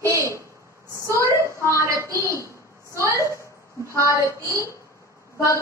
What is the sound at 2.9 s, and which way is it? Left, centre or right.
Speech, left.